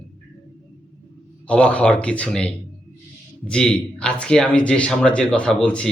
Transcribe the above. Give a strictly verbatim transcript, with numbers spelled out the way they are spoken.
অবাক হওয়ার কিছু নেই। জি, আজকে আমি যে সাম্রাজ্যের কথা বলছি।